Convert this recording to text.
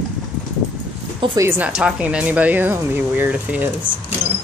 Hopefully he's not talking to anybody. It'll be weird if he is.